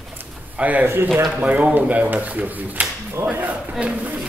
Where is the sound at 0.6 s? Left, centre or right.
Right.